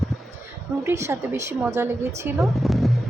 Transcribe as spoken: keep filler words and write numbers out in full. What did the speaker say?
রুটির সাথে বেশি মজা লেগেছিল।